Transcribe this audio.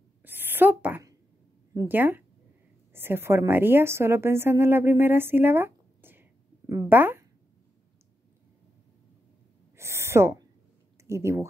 Sopa, ¿ya? Se formaría solo pensando en la primera sílaba, ba, so. Y